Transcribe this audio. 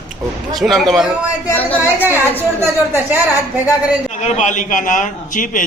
Okay, શું નામ તમારું? હોય ત્યારે તો આવી જાય, હાથ જોડતા જોડતા ચાર હાથ ભેગા કરીને. નગરપાલિકાના ચીફ.